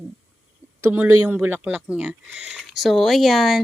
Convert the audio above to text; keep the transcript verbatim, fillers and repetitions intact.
tumuloy yung bulaklak niya. So, ayan.